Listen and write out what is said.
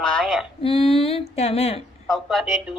ไม้อ่ะ อืมจ้ะแม่ เขาก็ได้ดู